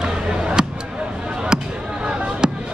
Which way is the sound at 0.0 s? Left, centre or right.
Right.